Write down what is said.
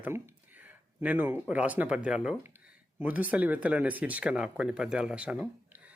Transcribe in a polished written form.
నేను రాసిన పద్యాల్లో ముదుసలి వెత్తలనే శీర్షికన కొన్ని పద్యాలు రాశాను.